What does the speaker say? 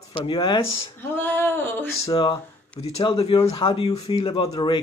From US. Hello. So, would you tell the viewers how do you feel about the Ray